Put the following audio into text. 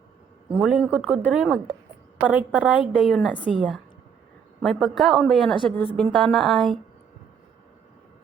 Mulingkod ko diri, mag parayg-parayg dayon na siya. May pagkaon ba yan na siya dito sa bintana ay?